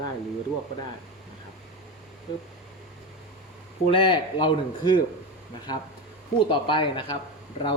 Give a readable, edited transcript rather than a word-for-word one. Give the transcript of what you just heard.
ได้หรือรวบก็ได้นะครับ ปึ๊บ คู่แรกเราหนึ่งคืบนะครับ คู่ต่อไปนะครับเรา